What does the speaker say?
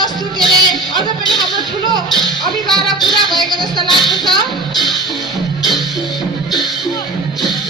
प्रस्तुतिले अझ पनि हाम्रो ठुलो अभिभार पुरा भएको जस्तो लाग्दछ।